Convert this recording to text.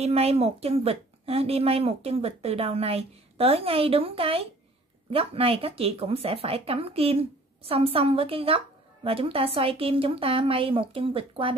Đi may một chân vịt, đi may một chân vịt từ đầu này tới ngay đúng cái góc này, các chị cũng sẽ phải cắm kim song song với cái góc và chúng ta xoay kim, chúng ta may một chân vịt qua.